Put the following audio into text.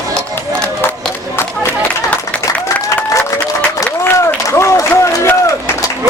노선영!